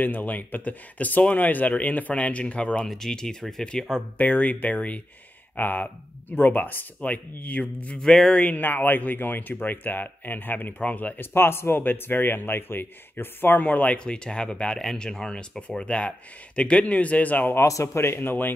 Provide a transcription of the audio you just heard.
In the link, but the solenoids that are in the front engine cover on the GT350 are very, very robust. Like, you're very not likely going to break that and have any problems with that. It's possible, but it's very unlikely. You're far more likely to have a bad engine harness before that. The good news is I'll also put it in the link.